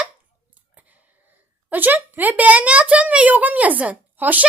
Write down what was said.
Açın ve beğeni atın ve yorum yazın. Hoşça.